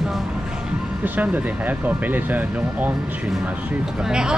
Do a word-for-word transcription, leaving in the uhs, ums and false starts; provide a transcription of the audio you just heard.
即係相對地係一個比你想象中安全同埋舒服嘅空間。